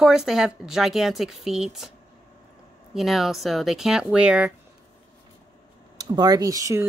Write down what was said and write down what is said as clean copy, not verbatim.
Course, they have gigantic feet, you know, so they can't wear Barbie shoes.